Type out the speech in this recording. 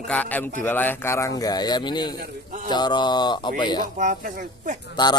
UMKM di wilayah Karanggayam ini cara apa ya? Tara.